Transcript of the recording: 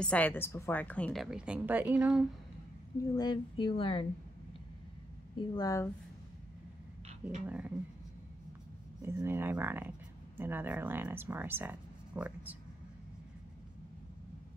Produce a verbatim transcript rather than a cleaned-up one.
Decided this before I cleaned everything, but you know, you live, you learn. You love, you learn. Isn't it ironic? In other Alanis Morissette words.